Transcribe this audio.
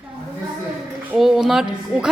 Onlar o.